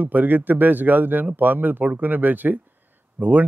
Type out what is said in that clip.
పరిగెత్తే బ్యాచ్ కాదు నేను, పాము మీద పడుకునే బ్యాచ్. నువ్వంటే.